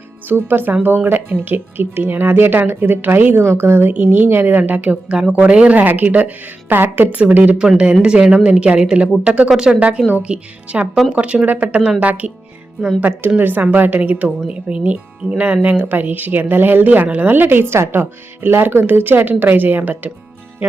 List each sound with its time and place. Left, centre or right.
0.3 s a woman's voice: right
7.6 s a woman's voice: centre